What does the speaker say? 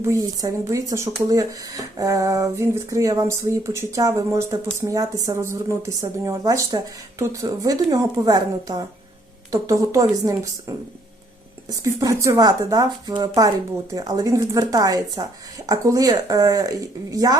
Боїться. Він боїться, що коли він відкриє вам свої почуття, ви можете посміятися, розвернутися до нього. Бачите, тут ви до нього повернута, тобто готові з ним співпрацювати, да, в парі бути, але він відвертається. А коли я